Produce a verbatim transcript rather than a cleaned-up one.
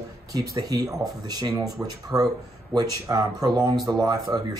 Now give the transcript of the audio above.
Keeps the heat off of the shingles, which pro which um, prolongs the life of your